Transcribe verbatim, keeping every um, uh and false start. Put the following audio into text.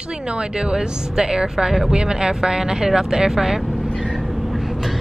Actually, no, I do is the air fryer. We have an air fryer and I hit it off the air fryer.